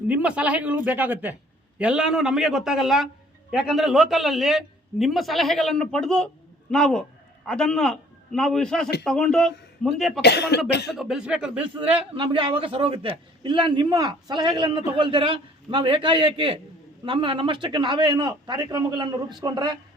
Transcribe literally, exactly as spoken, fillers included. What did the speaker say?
ನಿಮ್ಮ ಸಲಹೆಗಳು ಬೇಕಾಗುತ್ತೆ. ಎಲ್ಲಾನು ನಮಗೆ ಗೊತ್ತಾಗಲ್ಲ. ಯಾಕಂದರೆ ಲೋಕಲಲ್ಲಿ ನಿಮ್ಮ ಸಲಹೆಗಳನ್ನು ಪಡೆದು ನಾವು ಅದನ್ನು ನಾವು ವಿಶ್ವಾಸಕ್ಕೆ ತಗೊಂಡು ಮುಂದೆ ಪಕ್ಷವನ್ನು ಬೆಳೆಸ ಬೆಳೆಸ್ಬೇಕು. ಬೆಳೆಸಿದ್ರೆ ನಮಗೆ ಆವಾಗ ಸರೋಗುತ್ತೆ. ಇಲ್ಲ, ನಿಮ್ಮ ಸಲಹೆಗಳನ್ನು ತಗೊಳ್ದಿರ ನಾವು ಏಕಾಏಕಿ ನಮ್ಮ ನಮ್ಮಷ್ಟಕ್ಕೆ ನಾವೇ ಏನೋ ಕಾರ್ಯಕ್ರಮಗಳನ್ನು ರೂಪಿಸ್ಕೊಂಡ್ರೆ.